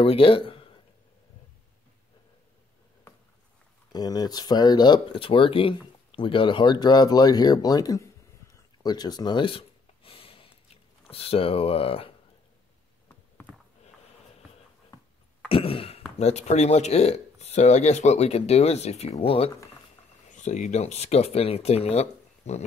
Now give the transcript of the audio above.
We go. And it's fired up. It's working. We got a hard drive light here blinking, which is nice. So that's pretty much it. So I guess what we could do is, if you want, so you don't scuff anything up, let me